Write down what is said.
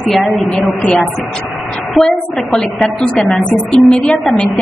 De dinero que has hecho. Puedes recolectar tus ganancias inmediatamente.